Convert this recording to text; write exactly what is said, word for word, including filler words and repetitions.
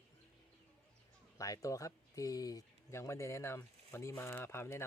หลายตัวครับที่ยังไม่ได้แนะนำวันนี้มาพามาแนะนำ